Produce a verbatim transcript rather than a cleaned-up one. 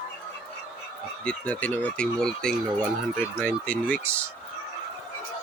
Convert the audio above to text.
Update natin ang ating molting na one hundred nineteen weeks.